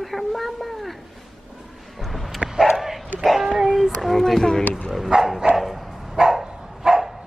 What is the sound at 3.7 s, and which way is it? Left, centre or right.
Speech, centre.